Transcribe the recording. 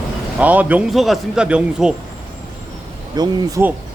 아, 명소 같습니다. 명소. 명소.